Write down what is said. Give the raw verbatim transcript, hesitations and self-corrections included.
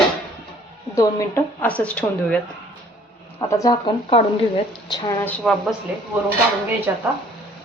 दोन मिनटं असंच ठेवून देऊयात. आता झाकण काढून घेऊयात. छान अशी वाफ बसले, वरून काढून घ्यायचे आता.